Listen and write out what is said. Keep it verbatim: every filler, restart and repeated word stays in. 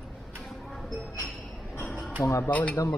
O nga, bawal daw.